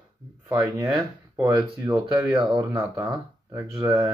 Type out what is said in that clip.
Fajnie. Poecilotheria ornata. Także